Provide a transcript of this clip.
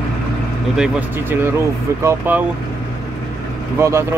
Tutaj właściciel rów wykopał. Woda